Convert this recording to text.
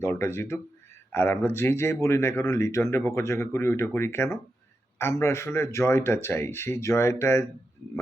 দলটা জিতুক। আর আমরা যেই যাই বলি না কেন, লিটনরে বকাঝকা করি, ওইটা করি কেন? আমরা আসলে জয়টা চাই। সেই জয়টা।